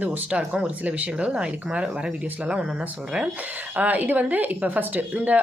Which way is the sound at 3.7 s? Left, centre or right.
Right.